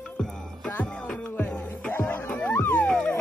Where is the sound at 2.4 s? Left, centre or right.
Left.